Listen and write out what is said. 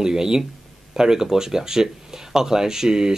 的原因。派瑞克博士表示，奥克兰是。